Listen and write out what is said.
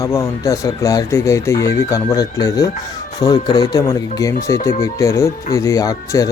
ఉంటే అసలు క్లారిటీగా అయితే ఏవి కనబడట్లేదు. సో ఇక్కడైతే మనకి గేమ్స్ అయితే పెట్టారు. ఇది ఆర్చర్.